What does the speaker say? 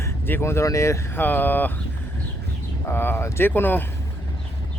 যে কোনো ধরনের যে কোনো।